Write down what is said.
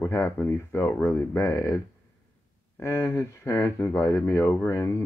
What happened, he felt really bad, and his parents invited me over, and